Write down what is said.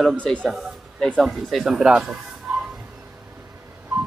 Loob isa-isa. Sa isang piraso.